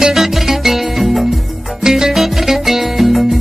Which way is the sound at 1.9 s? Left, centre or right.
Centre.